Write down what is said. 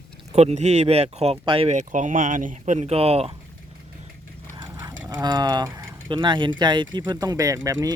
คนที่แบกของไปแบกของมานี่ เพิ่นก็น่าเห็นใจที่เพิ่นต้องแบกแบบนี้